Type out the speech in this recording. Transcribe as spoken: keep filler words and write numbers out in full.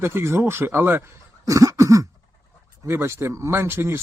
Фікс гроші, але, вибачте, менше ніж.